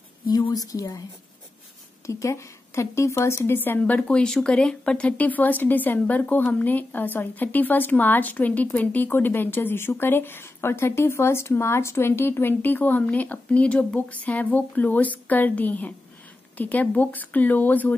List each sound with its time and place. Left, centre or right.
0.3 s a woman's voice: left
2.0 s a woman's voice: left